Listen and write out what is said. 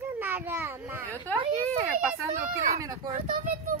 Narama? Eu tô aqui, passando creme no corpo. Eu tô vendo.